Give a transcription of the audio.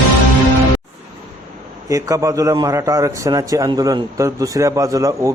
एका बाजूला मराठा आरक्षणाचे आंदोलन तर दुसऱ्या बाजूला.